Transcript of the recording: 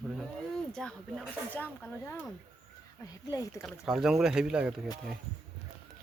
যা হবে না অবশ্য জাম, কালো জাম। আর হেভি লাগে খেতে কালো জাম। কালো জামগুলো হেভি লাগে তো খেতে।